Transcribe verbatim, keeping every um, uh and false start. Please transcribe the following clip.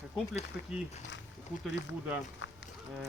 Комплекс такий у хуторі Буда.